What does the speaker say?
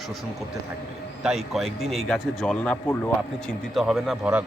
শোষণ করতে থাকবে। তাই কয়েকদিন এই গাছে জল না পড়লেও আপনি চিন্তিত হবেন না। ভরা।